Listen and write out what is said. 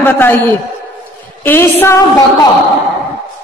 बताइए। ऐसा बका।